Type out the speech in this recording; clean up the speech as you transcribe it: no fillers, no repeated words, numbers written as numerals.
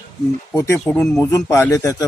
पोते फोडून मोजून पाहिले, त्याचं.